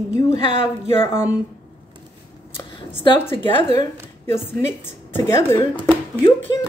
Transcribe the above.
You have your stuff together, your snit together, you can